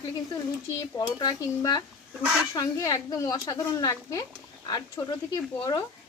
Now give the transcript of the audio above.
কিন্তু লুচি, পরোটা কিংবা রুটির সঙ্গে একদম অসাধারণ লাগবে। আর ছোট থেকে বড়।